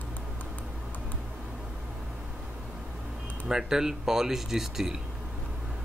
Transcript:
Metal polished steel.